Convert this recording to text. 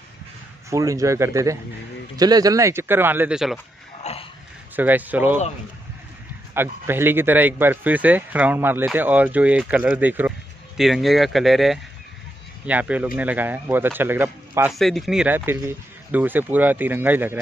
Full enjoy करते थे। चले चलना एक चक्कर मार लेते, चलो। सो गाइस चलो अब पहले की तरह एक बार फिर से राउंड मार लेते हैं। और जो ये कलर देख रहे हो तिरंगे का कलर है, यहाँ पे लोग ने लगाया है, बहुत अच्छा लग रहा है। पास से दिख नहीं रहा है, फिर भी दूर से पूरा तिरंगा ही लग रहा है।